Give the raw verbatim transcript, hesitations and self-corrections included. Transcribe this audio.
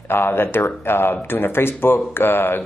uh, that they're uh, doing their Facebook, uh,